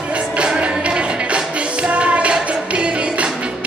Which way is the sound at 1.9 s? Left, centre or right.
Right.